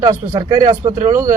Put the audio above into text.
ಸರ್ಕಾರಿ ಆಸ್ಪತ್ರೆ ಒಳಗೆ.